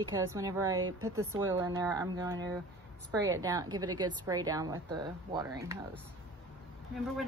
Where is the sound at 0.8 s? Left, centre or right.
Right.